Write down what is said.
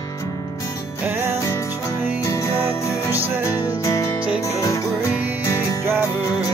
And the train conductor says, take a break, driver.